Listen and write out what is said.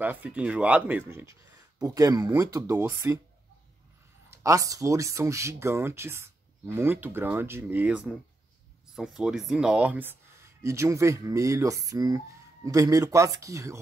Tá? Fica enjoado mesmo, gente. Porque é muito doce. As flores são gigantes, muito grande mesmo. São flores enormes. E de um vermelho assim, um vermelho quase que